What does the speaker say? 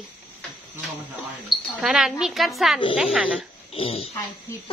ขนาดมีกันสั่นได้หั่นน่ะ ถ่ายคลิป